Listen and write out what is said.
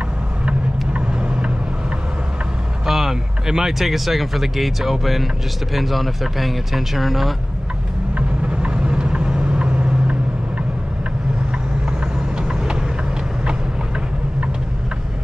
It might take a second for the gate to open. Just depends on if they're paying attention or not.